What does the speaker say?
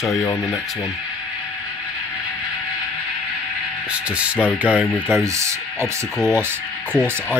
Show you on the next one. It's just slow going with those obstacle course.